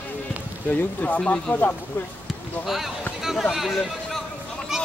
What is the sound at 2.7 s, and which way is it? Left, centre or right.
Speech, centre.